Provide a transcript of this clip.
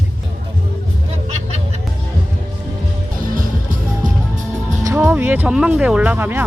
저 위에 전망대에 올라가면.